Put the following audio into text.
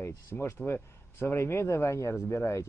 Может, вы в современной войне разбираетесь?